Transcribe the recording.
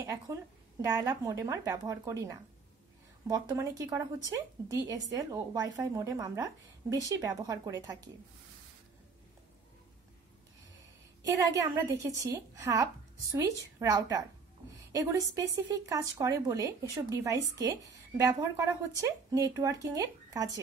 এখন dial up modem আর ব্যবহার করি না। বর্তমানে কি করা হচ্ছে? ডিএসএল ও ওয়াইফাই মোডেম আমরা বেশি ব্যবহার করে থাকি। এর আগে আমরা দেখেছি hub, switch, router, এগুলি স্পেসিফিক কাজ করে বলে এসব ডিভাইসকে ব্যবহার করা হচ্ছে নেটওয়ার্কিং এর কাজে।